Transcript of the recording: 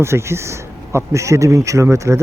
18 67 bin kilometrede.